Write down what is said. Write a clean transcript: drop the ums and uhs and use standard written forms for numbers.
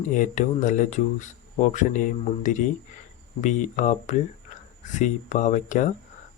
ഏറ്റവും നല്ല juice? Option A മുന്തിരി, B apple, C പാവയ്ക്ക.